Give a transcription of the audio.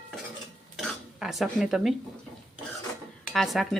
આ શાકને.